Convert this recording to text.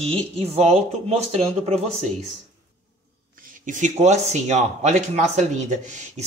E volto mostrando pra vocês. E ficou assim, ó. Olha que massa linda. E